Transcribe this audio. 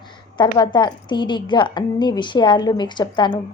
తర్వాత తీరిగ్గా అన్ని విషయాలు మీకు చెప్తాను.